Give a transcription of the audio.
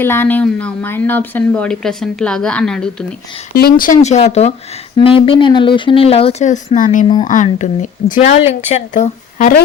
ఇలానే ఉన్నావు, mind absent body present లాగా అని అడుగుతుంది. లింగ్షన్ జియాతో మేబీ నేను లూషుని లవ్ చేస్తున్నానేమో అంటుంది. జియావ్ లింగ్షన్తో అరే